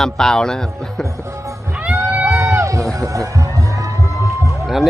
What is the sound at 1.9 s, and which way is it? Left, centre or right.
Music, right.